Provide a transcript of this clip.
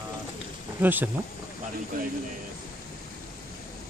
どうしてんの？丸肉大丈夫です。